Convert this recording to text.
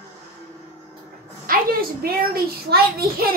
I just barely slightly hit